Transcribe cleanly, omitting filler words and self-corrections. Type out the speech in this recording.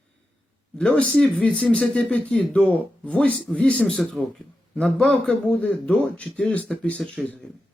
Для осіб від 75 до 80 років надбавка буде до 456 гривень.